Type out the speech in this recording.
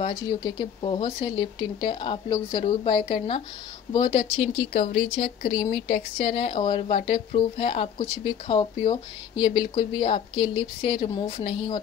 आज यूके के बहुत से लिप टिंट है, आप लोग ज़रूर बाय करना। बहुत अच्छी इनकी कवरेज है, क्रीमी टेक्सचर है और वाटर प्रूफ है। आप कुछ भी खाओ पियो, ये बिल्कुल भी आपके लिप्स से रिमूव नहीं होता।